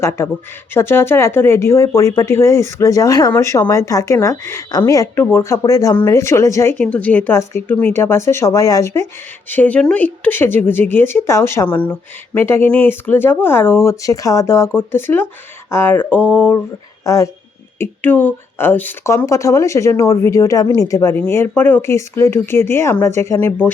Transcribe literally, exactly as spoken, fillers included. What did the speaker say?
কাটাবো। সচরাচর এত রেডি হয়ে পরিপাটি হয়ে স্কুলে যাওয়ার আমার সময় থাকে না, আমি একটু বোরখা পরে ধাম মেরে চলে যাই, কিন্তু যেহেতু আজকে একটু মিট আপ আছে, সবাই আসবে, সেই জন্য একটু সেজে গুজে গিয়েছি, তাও সামান্য। মেয়েটাকে নিয়ে স্কুলে যাব। আর ও হচ্ছে খাওয়া দাওয়া করতেছিল, আর ওর একটু কম কথা বলে, সেজন্য ওর ভিডিওটা আমি নিতে পারিনি। এরপরে ওকে স্কুলে ঢুকিয়ে দিয়ে আমরা যেখানে বসে।